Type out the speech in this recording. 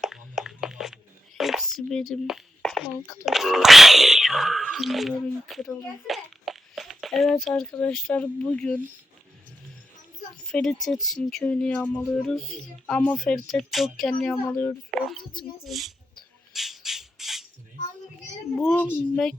Hepsi benim arkadaşlar. Bunların kralı. Evet arkadaşlar, bugün Ferit'in köyünü yağmalıyoruz. Ama Ferit yokken yağmalıyoruz Ferit'in köyünü. Bu.